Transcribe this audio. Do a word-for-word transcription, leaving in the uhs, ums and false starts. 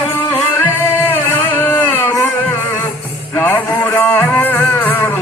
Hare Ram Ram Ram.